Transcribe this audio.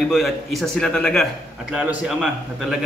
Boy, at isa sila talaga, at lalo si Ama na talaga.